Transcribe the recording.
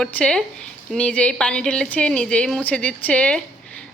করছে, নিজেই পানি ঢেলেছে, নিজেই মুছে দিচ্ছে।